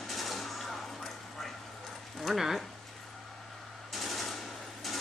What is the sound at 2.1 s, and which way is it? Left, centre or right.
Speech, centre.